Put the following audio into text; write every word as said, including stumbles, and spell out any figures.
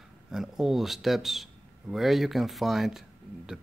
and all the steps where you can find the